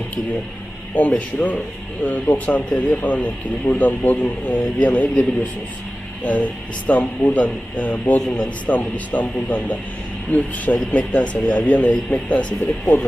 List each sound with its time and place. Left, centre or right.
0.9 s speech: left
6.2 s speech: left